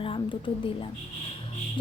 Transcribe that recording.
আম দুটো দিলাম।